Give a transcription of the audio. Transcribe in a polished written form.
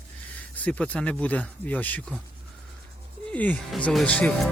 Сипатися не буде в ящику. І залишив.